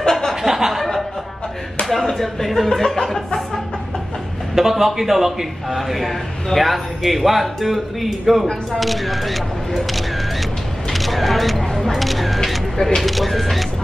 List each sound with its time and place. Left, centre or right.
0.5 s a sound: centre
1.9 s speech: centre
4.6 s a man's voice: centre
10.9 s a sound: centre
11.8 s single-lens reflex camera: centre
12.7 s speech: centre
13.0 s speech: centre